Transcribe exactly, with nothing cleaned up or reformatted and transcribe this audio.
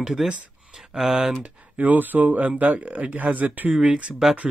Into this, and it also um, that has a two weeks battery.